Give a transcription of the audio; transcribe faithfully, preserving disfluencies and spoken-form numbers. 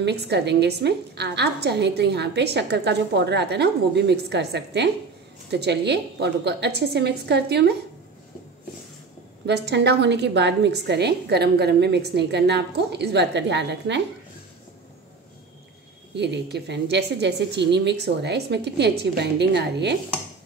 Mix कर देंगे इसमें। आप चाहें तो यहाँ पे शक्कर का जो पाउडर आता है ना वो भी मिक्स कर सकते हैं। तो चलिए पाउडर को अच्छे से मिक्स करती हूँ मैं। बस ठंडा होने के बाद मिक्स करें, गरम गरम में मिक्स नहीं करना आपको, इस बात का ध्यान रखना है। ये देखिए फ्रेंड, जैसे जैसे चीनी मिक्स हो रहा है इसमें कितनी अच्छी बाइंडिंग आ रही है।